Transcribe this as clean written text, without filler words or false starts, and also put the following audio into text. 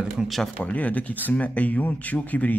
هذاك نتفقوا عليه، هذا كيتسمى ايون تيوكبريتيك.